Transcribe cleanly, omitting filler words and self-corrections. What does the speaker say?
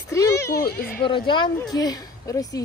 Стрілку з Бородянки російською.